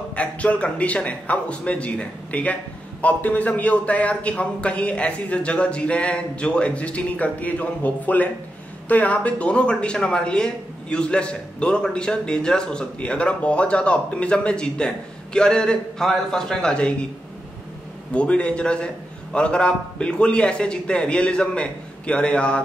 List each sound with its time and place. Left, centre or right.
0.1 s a man's voice: centre
18.1 s a man's voice: centre